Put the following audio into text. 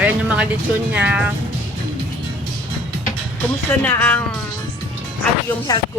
Ayan yung mga lechon niya. Kumusta na ang iyong health?